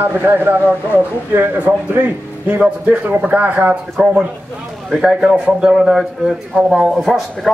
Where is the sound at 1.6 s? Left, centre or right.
Right.